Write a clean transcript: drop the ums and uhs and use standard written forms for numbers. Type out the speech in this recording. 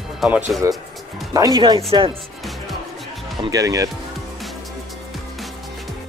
How much is it? 99 cents. I'm getting it.